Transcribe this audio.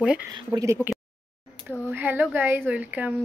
উপরে কি দেখবো। তো hello guys, welcome.